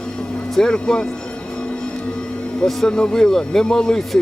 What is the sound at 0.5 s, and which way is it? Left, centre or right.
Speech, centre.